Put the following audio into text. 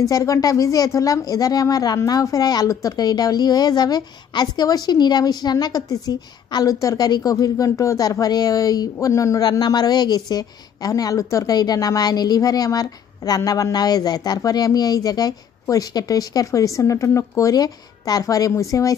3-4 ঘন্টা ভিজিয়ে থলাম। এধারে আমার রান্নাও প্রায় আলুর তরকারিটা হলেই হয়ে যাবে। আজকে অবশ্যই নিরামিষ রান্না করতেছি, আলুর তরকারি, কফির ঘন্ট, তারপরে ওই অন্য অন্য রান্না আমার হয়ে গেছে। এখন আলুর তরকারিটা নামায় নিলি পরে আমার রান্না বান্না হয়ে যায়। তারপরে আমি এই জায়গায় পরিষ্কার টরিষ্কার পরিচ্ছন্ন টন্ন করে তারপরে মুছে।